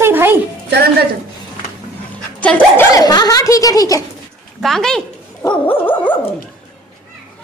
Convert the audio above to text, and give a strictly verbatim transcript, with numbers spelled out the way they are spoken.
भाई? चल अंदर चल। चल चल चल। हाँ हाँ ठीक है ठीक है। कहाँ गई?